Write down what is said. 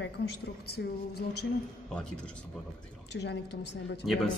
Rekonštrukciu zločinu? Platí to, čo som povedal pred chvíľou. Čiže ani k tomu sa nebudete Nebudem.